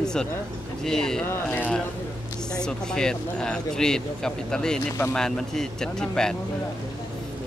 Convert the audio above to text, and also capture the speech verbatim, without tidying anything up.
สุดที่ สุดเขตกรีซกับอิตาลีนี่ประมาณวันที่เจ็ดที่แปด